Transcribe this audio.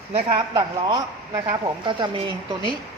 นะครับดั่งล้อนะครับผมก็จะมีตัวนี้